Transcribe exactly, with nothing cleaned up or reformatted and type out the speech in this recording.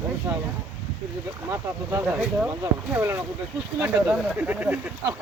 মাথা তো দাদা।